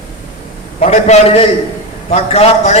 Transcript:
படைப்பாளியை தக்கார்.